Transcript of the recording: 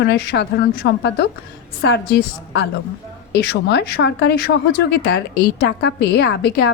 সাধারণ সম্পাদক সার্জিস আলম। এ সময় সরকারি সহযোগিতার এই টাকা পেয়ে আবেগে।